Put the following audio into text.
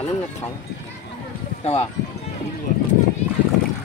Nan na thong. Tawa.